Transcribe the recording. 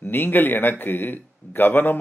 நீங்கள் எனக்கு கவனமாக.